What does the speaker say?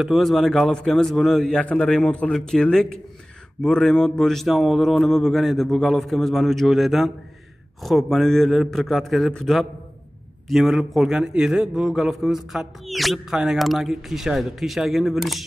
Mana головка miz, buni yaqinda remont qildirib keldik. Bu remont bo'lishidan oldinroq nima bo'lgan edi? Bu головка miz mana bu joylardan, xo'p, mana bu yerlar прокладка lar pudab yemirilib qolgan edi. Bu головка miz qattiq qizib qaynagandan keyin qiyshaydi. Qiyshayganini bilish.